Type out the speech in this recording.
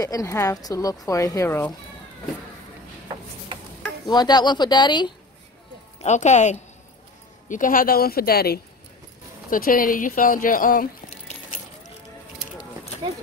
Didn't have to look for a hero. You want that one for Daddy? Okay. You can have that one for Daddy. So Trinity, you found your.